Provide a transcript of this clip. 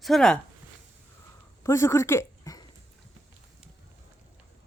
설아, 벌써 그렇게.